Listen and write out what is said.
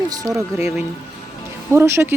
40 гривень. Порошок.